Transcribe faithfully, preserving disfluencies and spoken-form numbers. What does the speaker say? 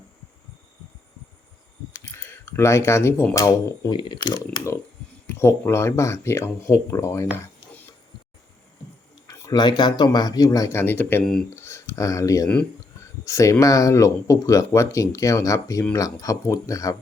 รายการที่ผมเอาอุ้ยหล่นหล่น หกร้อยบาทพี่เอาหกร้อยนะ รายการต่อมาพี่รายการนี้จะเป็นอ่าเหรียญ เสมาหลวงปู่เผือกวัดกิ่งแก้วนะครับ พิมพ์หลังพระพุทธนะครับ